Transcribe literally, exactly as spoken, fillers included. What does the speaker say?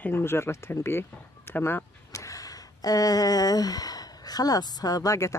الحين مجرد تنبيه، تمام. آه خلاص ضاقت.